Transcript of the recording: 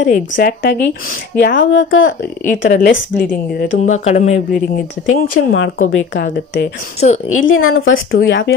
ಎಕ್ಸಾಕ್ಟಾಗಿ ಯಾವಾಗ ಈ ಥರ ಲೆಸ್ ಬ್ಲೀಡಿಂಗ್ ಇದ್ದರೆ, ತುಂಬ ಕಡಿಮೆ ಬ್ಲೀಡಿಂಗ್ ಇದ್ದರೆ ಟೆನ್ಷನ್ ಮಾಡ್ಕೋಬೇಕಾಗುತ್ತೆ. ಸೊ ಇಲ್ಲಿ ನಾನು ಫಸ್ಟು ಯಾವ